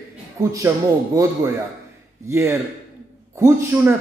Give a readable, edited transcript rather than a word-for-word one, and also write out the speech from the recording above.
Kuća mog odgoja, jer kuću na